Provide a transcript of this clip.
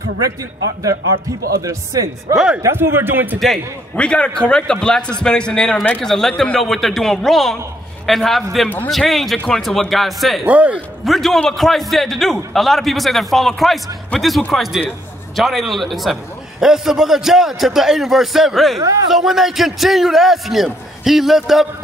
Correcting our people of their sins. Right. That's what we're doing today. We got to correct the blacks, Hispanics, and Native Americans and let them know what they're doing wrong and have them change according to what God said. Right. We're doing what Christ said to do. A lot of people say they follow Christ, but this is what Christ did. John 8 and 7. It's the book of John, chapter 8 and verse 7. Right. So when they continued asking him, he lifted up